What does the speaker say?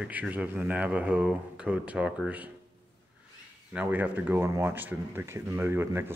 Pictures of the Navajo Codetalkers. Now we have to go and watch the movie with Nicolas.